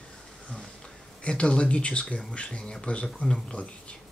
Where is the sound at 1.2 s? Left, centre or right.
Left.